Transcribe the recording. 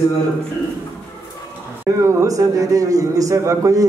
Sande de ying se ba kui.